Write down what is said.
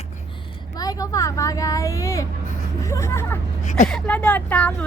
ไม่เขาฝากมาไง แล้วเดินตามหนู